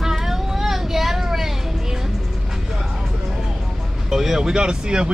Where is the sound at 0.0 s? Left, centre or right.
Centre.